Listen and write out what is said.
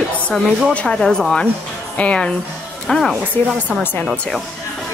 So maybe we'll try those on, and I don't know, we'll see about a summer sandal too.